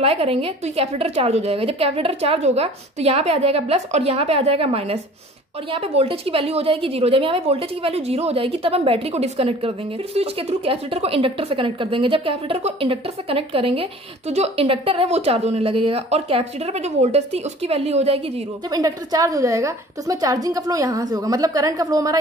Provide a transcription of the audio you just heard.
Apply करेंगे तो ये कैपेसिटर चार्ज हो जाएगा। जब कैपेसिटर चार्ज होगा तो यहाँ पे आ जाएगा प्लस और यहाँ पे आ जाएगा माइनस, और यहाँ पे वोल्टेज की वैल्यू हो जाएगी जीरो। जब यहाँ पे वोल्टेज की वैल्यू जीरो हो जाएगी तब हम बैटरी को डिस्कनेक्ट कर देंगे। फिर स्विच के थ्रू कैपेसिटर को इंडक्टर से कनेक्ट कर देंगे। जब कैपेसिटर को इंडक्टर से कनेक्ट करेंगे तो जो इंडक्टर है वो चार्ज होने लगेगा और कैपेसिटर पे जो वोल्टेज थी उसकी वैल्यू हो जाएगी जीरो। जब इंडक्टर चार्ज हो जाएगा तो उसमें चार्जिंग का फ्लो यहाँ से होगा, मतलब करंट का फ्लो हमारा